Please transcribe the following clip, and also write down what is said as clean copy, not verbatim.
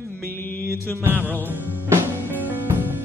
Me tomorrow.